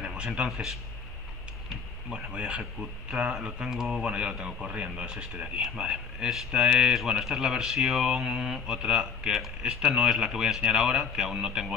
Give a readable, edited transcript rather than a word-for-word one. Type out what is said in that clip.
Tenemos entonces, bueno, voy a ejecutar, lo tengo, bueno, ya lo tengo corriendo, es este de aquí, vale. Esta es, bueno, esta es la versión, otra, que esta no es la que voy a enseñar ahora, que aún no tengo.